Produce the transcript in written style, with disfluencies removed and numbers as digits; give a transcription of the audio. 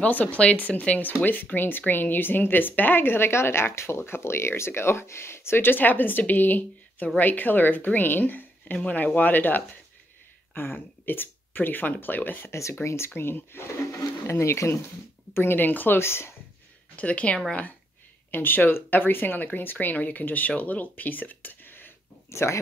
I've also played some things with green screen using this bag that I got at Actful a couple of years ago. So it just happens to be the right color of green, and when I wad it up, it's pretty fun to play with as a green screen. And then you can bring it in close to the camera and show everything on the green screen, or you can just show a little piece of it. So I have